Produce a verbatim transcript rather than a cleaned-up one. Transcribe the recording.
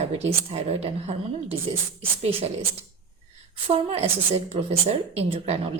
Diabetes, thyroid and hormonal disease specialist, former associate professor, endocrinology.